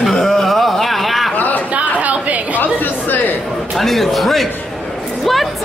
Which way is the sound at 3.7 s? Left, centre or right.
Centre.